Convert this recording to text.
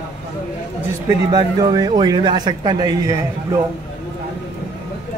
जिस पे दिमाग में वो में आ सकता नहीं है ब्रो।